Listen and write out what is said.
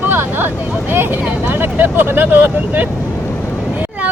ആണോ ദൈവമേ, ഏതാണ്ടൊക്കെ പോലെ തോന്നുന്നു.